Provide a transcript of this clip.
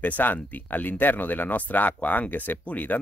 Pesanti all'interno della nostra acqua, anche se pulita,